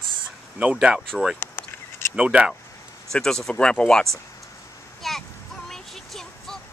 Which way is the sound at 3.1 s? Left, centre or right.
Centre.